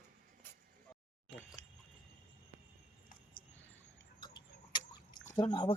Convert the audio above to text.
मित्रांनो, हा बघा.